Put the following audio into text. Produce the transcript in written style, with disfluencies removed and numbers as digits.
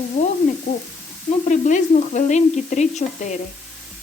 Вогнику, ну, приблизно хвилинки 3-4.